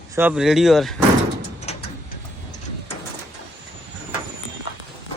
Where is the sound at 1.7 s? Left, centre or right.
Centre.